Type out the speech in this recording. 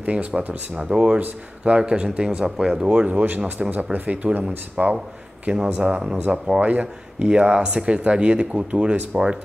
Tem os patrocinadores, claro que a gente tem os apoiadores, hoje nós temos a Prefeitura Municipal que nos apoia e a Secretaria de Cultura, Esporte.